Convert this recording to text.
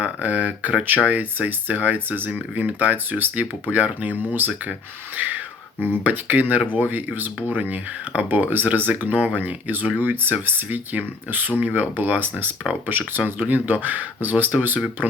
Крачається і стягається в імітацію слів популярної музики. Батьки нервові і взбурені або зрезигновані, ізолюються в світі сумнівів або власних справ. Пише ксьондз Доліндо з властивою собі.